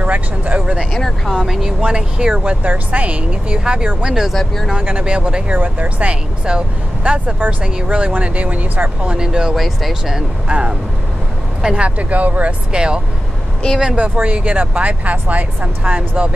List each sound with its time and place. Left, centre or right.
0.0 s a sound: right
0.9 s speech: centre
1.3 s speech: centre
1.8 s speech: right
2.6 s speech: right
4.1 s speech: centre
4.8 s speech: right
9.6 s speech: centre
10.1 s speech: centre
12.0 s speech: right
12.7 s speech: centre
13.9 s speech: right